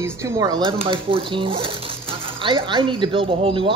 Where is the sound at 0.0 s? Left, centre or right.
Centre.